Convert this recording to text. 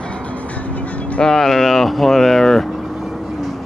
I don't know, whatever.